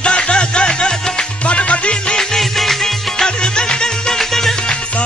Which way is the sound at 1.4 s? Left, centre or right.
Left.